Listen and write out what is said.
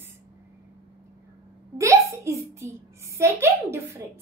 This is the second difference.